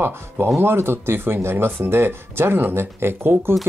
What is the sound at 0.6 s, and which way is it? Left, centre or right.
Speech, right.